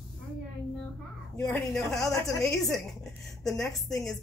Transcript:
I already know how. You already know how? That's amazing. The next thing is